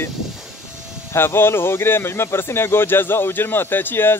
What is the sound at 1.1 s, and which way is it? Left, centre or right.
Speech, left.